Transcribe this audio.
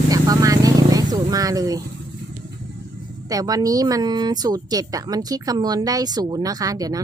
เนี่ยประมาณนี้เห็นไหมสูตรมาเลย แต่วันนี้มันสูตร7อ่ะ มันคิดคำนวณได้0นะคะ เดี๋ยวนะ